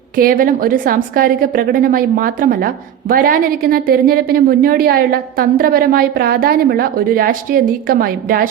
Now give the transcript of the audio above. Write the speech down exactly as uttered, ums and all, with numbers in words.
കേവലം ഒരു സാംസ്കാരിക പ്രകടനമായി മാത്രമല്ല, വരാനിരിക്കുന്ന തെരഞ്ഞെടുപ്പിന് മുന്നോടിയായുള്ള തന്ത്രപരമായി പ്രാധാന്യമുള്ള ഒരു രാഷ്ട്രീയ നീക്കമായും.